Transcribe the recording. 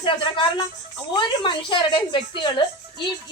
കാരണം ഒരു മനുഷ്യരുടെയും വ്യക്തികൾ ഈ